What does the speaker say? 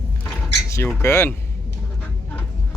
ชิวเกิน